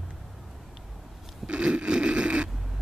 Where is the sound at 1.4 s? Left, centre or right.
Right.